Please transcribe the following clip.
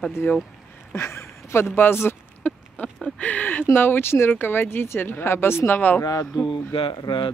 Подвел под базу. Научный руководитель обосновал. Радуга,